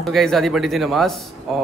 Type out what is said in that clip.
तो गाइस दादी पढ़ी थी नमाज।